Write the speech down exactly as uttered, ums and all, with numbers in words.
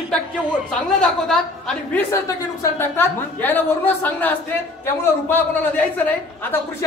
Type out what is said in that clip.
टक्के व- चांगलं दाखवतात आणि वीस टक्के नुकसान टाकतात. यायला वरूनच सांगणं असते, त्यामुळे रुपया कोणाला द्यायचं नाही. आता कृषी.